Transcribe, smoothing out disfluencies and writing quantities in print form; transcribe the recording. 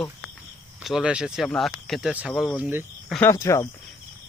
চলে এসেছি আমরা আখ খেতে ছাগলবন্দি। সব।